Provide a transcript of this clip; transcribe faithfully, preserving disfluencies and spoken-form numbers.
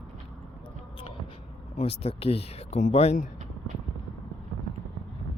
Ось такий комбайн.